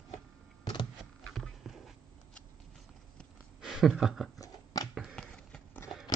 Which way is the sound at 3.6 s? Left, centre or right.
Centre.